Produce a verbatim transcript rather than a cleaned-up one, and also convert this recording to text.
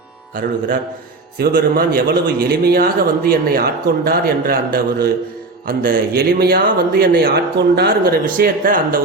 அருளுகிறார். சிவபெருமான் எவ்வளவு எளிமையாக வந்து என்னை ஆட்கொண்டார் என்ற அந்த ஒரு அந்த எளிமையா வந்து என்னை ஆட்கொண்டார்ங்கிற விஷயத்தை அந்த.